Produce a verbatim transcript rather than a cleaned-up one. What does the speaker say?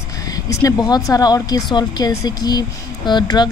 इसने बहुत सारा और केस सॉल्व किया, जैसे कि ड्रग।